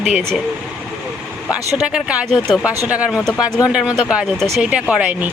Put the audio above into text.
দিয়েছে। 500 টাকার কাজ হতো, 500 টাকার মতো, 5 ঘন্টার মতো কাজ হতো, সেইটা করায়নি।